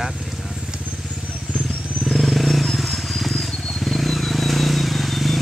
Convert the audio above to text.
Happening, huh?